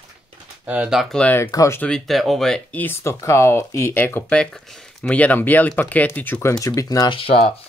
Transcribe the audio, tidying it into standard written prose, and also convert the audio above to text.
Dakle, kao što vidite, ovo je isto kao i Eco Pack. Imamo jedan bijeli paketić u kojem će biti naša